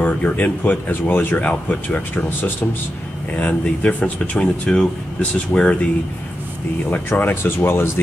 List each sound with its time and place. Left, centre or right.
0.0 s speech: left
6.9 s speech: left